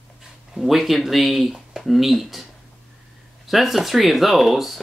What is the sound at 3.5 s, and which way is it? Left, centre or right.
Speech, centre.